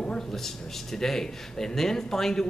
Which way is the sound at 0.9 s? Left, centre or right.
Centre.